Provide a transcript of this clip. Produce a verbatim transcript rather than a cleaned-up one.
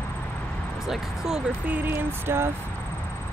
There's like cool graffiti and stuff.